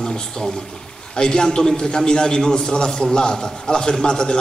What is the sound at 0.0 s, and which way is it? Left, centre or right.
A man's voice, centre.